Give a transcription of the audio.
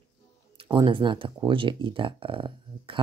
Ona zna takođe i da